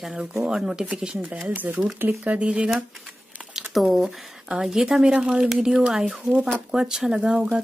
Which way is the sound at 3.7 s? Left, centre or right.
Centre.